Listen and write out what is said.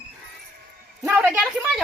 नवरा गेला की माझ्या.